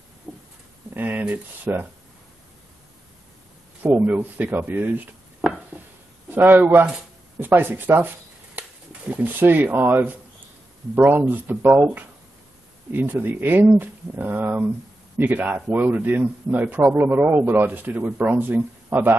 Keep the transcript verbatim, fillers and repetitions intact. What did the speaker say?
and it's uh, four mil thick I've used. So uh, it's basic stuff. You can see I've bronzed the bolt into the end. Um, you could arc weld it in, no problem at all, but I just did it with bronzing. I've